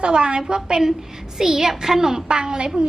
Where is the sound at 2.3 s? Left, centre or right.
Right.